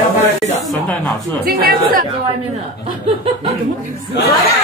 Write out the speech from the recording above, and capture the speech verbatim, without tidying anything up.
真的很好吃。今天是在外面的。